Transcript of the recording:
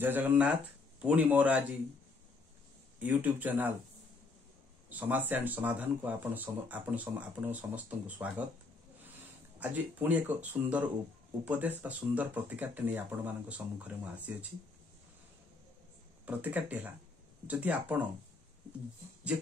ଜୟ ଜଗନ୍ନାଥ। ପୁଣି ମୋର ଆଜି ୟୁଟ୍ୟୁବ୍ ଚ୍ୟାନେଲ୍ ସମସ୍ୟା ଆଣ୍ଡ ସମାଧାନକୁ ଆପଣ ସମସ୍ତଙ୍କୁ ସ୍ୱାଗତ। ଆଜି ପୁଣି ଏକ ସୁନ୍ଦର ଉପଦେଶ ବା ସୁନ୍ଦର ପ୍ରତିକାରଟେ ନେଇ ଆପଣମାନଙ୍କ ସମ୍ମୁଖରେ ମୁଁ ଆସିଅଛି। ପ୍ରତିକାରଟି ହେଲା, ଯଦି ଆପଣ ଯେ